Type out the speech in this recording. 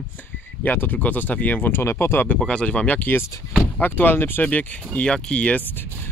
Ja to tylko zostawiłem włączone po to, aby pokazać Wam, jaki jest aktualny przebieg i jaki jest